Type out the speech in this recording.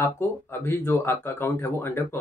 आपको अभी जो आपका अकाउंट है वो अंडर